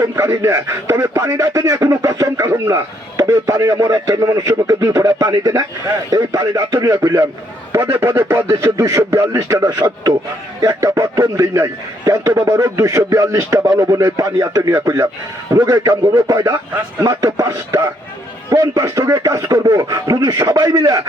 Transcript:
কাটি না, তবে পানি রাতে নিয়ে কোনো কসম কাটুম না। তবে এই পানি মরার টাইমে মানুষের মুখে দুই ফোঁটা পানি দেয় না, এই পানি রাতে নিয়ে কইলাম পদে পদে পদ দিচ্ছে 242টা সত্য, একটা পদ কম দিই নাই। কেন তো বাবা রোগ 242টা ভালো বনে পানি হাতে নিয়ে কইলাম। রোগের কাম করবো কয়টা? মাত্র 5টা। কোন 5টাকে কাজ করবো? যদি সবাই মিলে।